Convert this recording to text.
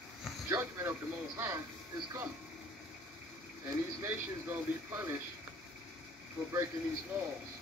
Judgment of the Most High is coming. And these nations going to be punished for breaking these laws.